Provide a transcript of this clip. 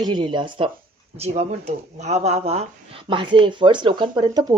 लिहिलेलं असतं. जीवा म्हणतो, वा वा वा, माझे एफर्ट्स लोकांपर्यंत.